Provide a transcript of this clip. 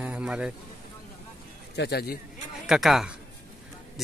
हमारे चाचा जी। काका।